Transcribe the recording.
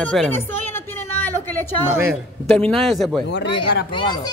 Espéreme. No tiene soya, no tiene nada de lo que le he echado. A ver. Termina ese, pues. Me voy a arriesgar a probarlo.